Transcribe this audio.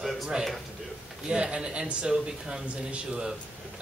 That's what you have to do. Yeah, and so it becomes an issue of.